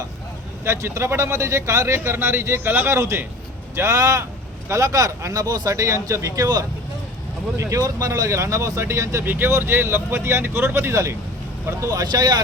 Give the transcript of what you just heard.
त्या चित्रपटामध्ये जे कार्य करणारे जे कलाकार होते, ज्या कलाकार अण्णाभाऊ साठे यांच्या भिकेवरच म्हणावं लागेल, अण्णाभाऊ साठे यांच्या भिकेवर जे लखपती आणि करोडपती झाले, परंतु अशा या.